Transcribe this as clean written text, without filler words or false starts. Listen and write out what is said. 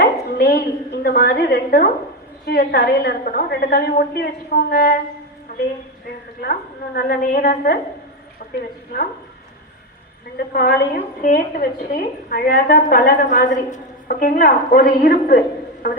Nail இந்த மாதிரி ரெண்டும் கீழே தரையில இருக்கணும். ரெண்டு காலையும் ஒட்டி வச்சுக்கோங்க. அப்படியே எடுத்துக்கலாம். இன்னும் நல்ல நேராக சார் ஒட்டி வச்சுக்கலாம். ரெண்டு காலையும் சேர்த்து வச்சு அழகா பலகை மாதிரி, ஓகேங்களா? ஒரு இருப்பு. அப்படி.